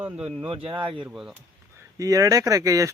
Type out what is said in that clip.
ಒಂದು 100 ಜನ ಆಗಿರ್ಬೋದು. ಈ 2 ಎಕರೆಗೆ ಎಷ್ಟು?